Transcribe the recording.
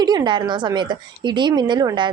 ഇടിയുണ്ടായിരുന്നു ആ സമയത്ത്, ഇടിയും മിന്നലും ഉണ്ടായിരുന്നു.